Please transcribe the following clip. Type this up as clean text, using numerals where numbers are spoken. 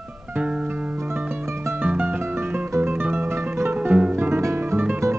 (no speech)